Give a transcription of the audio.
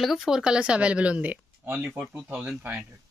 Four colours available ఉంది. Only for 2500.